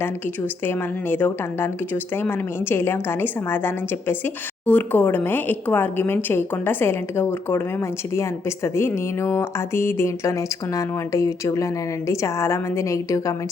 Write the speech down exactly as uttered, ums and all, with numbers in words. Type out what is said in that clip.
చూస్తే, మనల్ని ఏదో ఒకటి అనడానికి చూస్తే మనం ఏం చేయలేం, కానీ సమాధానం చెప్పేసి ఊరుకోవడమే. ఎక్కువ ఆర్గ్యుమెంట్ చేయకుండా సైలెంట్గా ఊరుకోవడమే మంచిది అనిపిస్తుంది. నేను అది దేంట్లో నేర్చుకున్నాను అంటే యూట్యూబ్లోనేనండి. చాలామంది నెగిటివ్ కామెంట్స్.